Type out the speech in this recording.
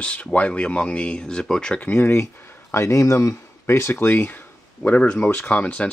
Widely among the Zippo Trick community. I name them basically whatever is most common sense.